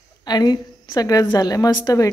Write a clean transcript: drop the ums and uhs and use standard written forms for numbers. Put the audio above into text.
आणि सगळंच झालं आहे मस्त.